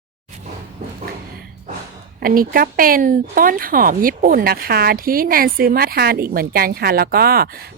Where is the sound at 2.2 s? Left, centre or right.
Right.